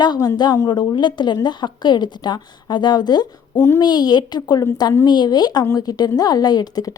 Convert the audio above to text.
அல்லாஹ் வந்து அவங்களோட உள்ளத்திலிருந்து ஹக்கை எடுத்துட்டான். அதாவது உண்மையை ஏற்றுக்கொள்ளும் தன்மையவே அவங்க கிட்ட இருந்து அல்லாஹ் எடுத்துக்கிட்டான்.